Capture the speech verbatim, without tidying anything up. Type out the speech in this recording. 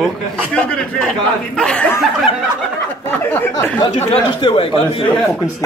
Still gonna drink. Can I just, can I just do it? Honestly, fucking.